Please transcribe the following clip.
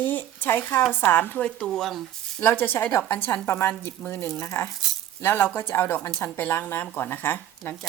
นี้ใช้ข้าว3ถ้วยตวง เราจะใช้ดอกอัญชันประมาณหยิบมือหนึ่งนะคะ แล้วเราก็จะเอาดอกอัญชันไปล้างน้ำก่อนนะคะ หลังจาก